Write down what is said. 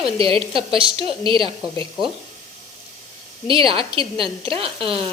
ಒಂದು 2 ಕಪ್ಪಷ್ಟು ನೀರು ಹಾಕ್ಕೋಬೇಕು. ನೀರು ಹಾಕಿದ ನಂತರ.